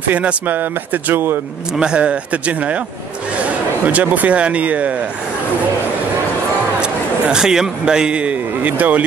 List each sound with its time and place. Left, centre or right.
0.1 s speech: right
1.8 s speech: centre
3.8 s speech: right
6.8 s a man's voice: centre